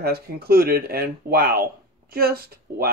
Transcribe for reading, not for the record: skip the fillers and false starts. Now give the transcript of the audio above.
Has concluded, and wow, just wow.